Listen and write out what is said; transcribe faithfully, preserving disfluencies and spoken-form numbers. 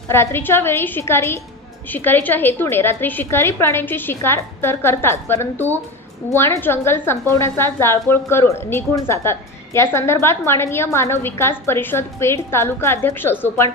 रात्रीच्या वेळी शिकारी शिकारीच्या हेतूने रात्री शिकारी प्राण्यांची शिकार तर करतात, परंतु वन जंगल संपवण्याचा जाळपोळ करून निघून जातात. या संदर्भात माननीय मानव विकास परिषद पेठ तालुका अध्यक्ष सोपान.